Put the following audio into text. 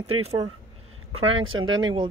3-4 cranks and then it will